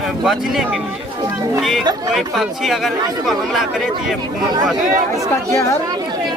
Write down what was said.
बचने के लिए कि कोई पक्षी अगर इसको हमला करे तो ये इसका जहर।